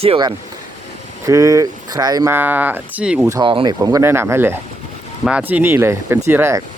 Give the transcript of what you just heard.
ที่ยวกัน คือใครมาที่อู่ทองเนี่ยผมก็แนะนำให้เลย มาที่นี่เลยเป็นที่แรก